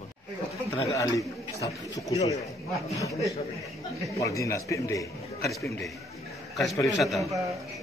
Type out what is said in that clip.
Tenaga ahli staf khusus, Kepala Dinas PMD, Kadis PMD, Kadis Pariwisata.